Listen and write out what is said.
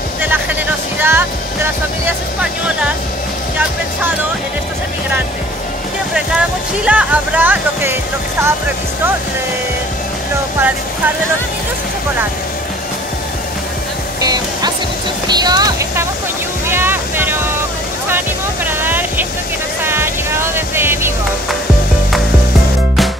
De la generosidad de las familias españolas que han pensado en estos emigrantes. Siempre en cada mochila habrá lo que estaba previsto para dibujar de los niños y chocolate. Hace mucho frío, estamos con lluvia, pero con mucho ánimo para dar esto que nos ha llegado desde Vigo.